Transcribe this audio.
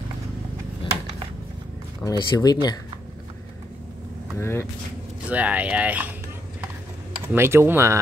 Con này siêu VIP nha. Đấy. Mấy chú mà.